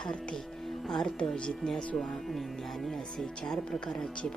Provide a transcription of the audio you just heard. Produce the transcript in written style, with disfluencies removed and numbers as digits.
आर्त, जिज्ञासू आणि ज्ञानी असे चार प्रकारचे.